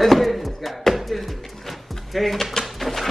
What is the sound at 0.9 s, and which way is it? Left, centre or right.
Music, centre.